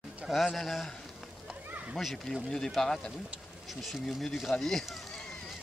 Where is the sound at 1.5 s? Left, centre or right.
Centre.